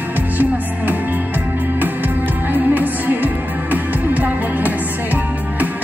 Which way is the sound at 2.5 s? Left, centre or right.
Right.